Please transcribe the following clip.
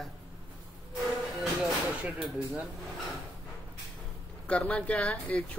Area of the shaded region. करना क्या है, एक।